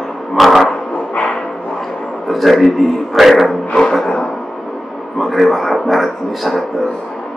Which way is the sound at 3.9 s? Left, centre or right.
Centre.